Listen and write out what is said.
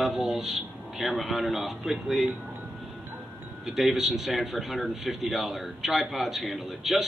Levels, camera on and off quickly. The Davis and Sanford $150 tripods handle it just